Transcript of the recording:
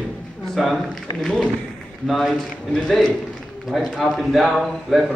Sun and the moon, night and the day, right? Up and down, left.